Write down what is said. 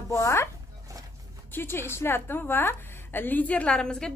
Bor. Kecha ishlatdim va liderlarimizga.